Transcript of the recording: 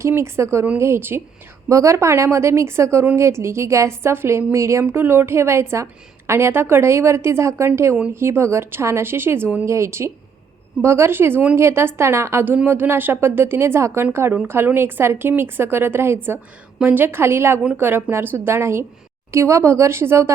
Mix करून घ्यायची. भगर पाण्यामध्ये मिक्स करून घेतली की गॅसचा flame medium to low ठेवायचा आणि आता कढईवरती झाकण ठेवून ही भगर छान अशी शिजवून घ्यायची. भगर शिजवून घेत असताना अधूनमधून अशा पद्धतीने झाकण काढून खालून एकसारखी मिक्स करत राहायचं, म्हणजे खाली लागून करपणारसुद्धा नाही. किंवा भगर शिजवताना.